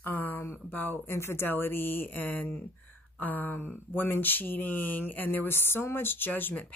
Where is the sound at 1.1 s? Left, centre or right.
Left.